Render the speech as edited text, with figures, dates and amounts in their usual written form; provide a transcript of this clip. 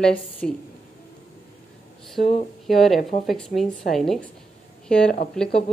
Plus c. So here f of x means sin x. Here applicable.